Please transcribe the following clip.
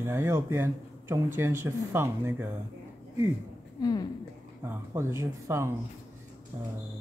呢，右边中间是放那个玉，或者是放。